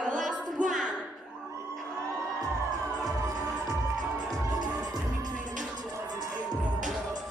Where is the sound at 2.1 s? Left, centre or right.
Right.